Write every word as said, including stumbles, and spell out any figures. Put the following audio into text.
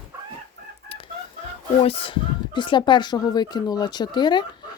Ось, після першого викинула чотири.